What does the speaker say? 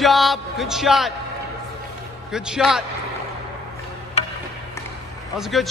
Job. Good shot. Good shot. That was a good